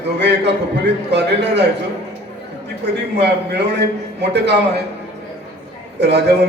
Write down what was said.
दोघे एका खोपोलीत कॉलेजला जायचो. ती पदवी मिळवणं हे मोठं काम आहे. राजा.